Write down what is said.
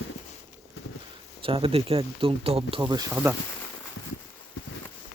চারিদিকে একদম ধবধবে সাদা।